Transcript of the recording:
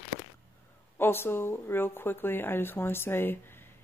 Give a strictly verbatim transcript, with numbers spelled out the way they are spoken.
Also, real quickly, I just want to say,